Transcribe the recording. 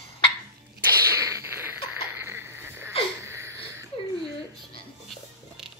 Reaction.